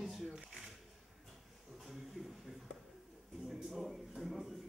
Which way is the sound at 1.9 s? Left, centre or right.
Centre.